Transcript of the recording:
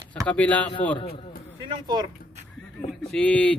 Sa kabila, 4. Sinong 4? Si